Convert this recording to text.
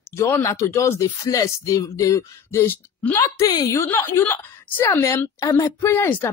Your own na to just dey flex, dey nothing. You know. See, I mean, my prayer is that.